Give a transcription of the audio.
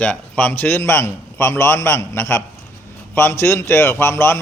จะความชื้นบ้าง ความร้อนบ้างนะครับ ความชื้นเจอกับความร้อน